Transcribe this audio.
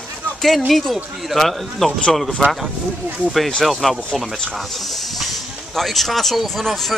Ken niet op hier. Nou, nog een persoonlijke vraag. Hoe ben je zelf nou begonnen met schaatsen? Nou, ik schaats al vanaf